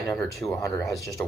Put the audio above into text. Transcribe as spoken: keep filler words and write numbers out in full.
nine hundred to a hundred has just a